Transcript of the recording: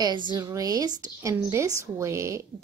Is raised in this way.